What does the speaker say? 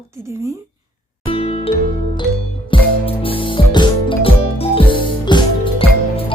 ಹೋಗ್ತಿದ್ದೀವಿ.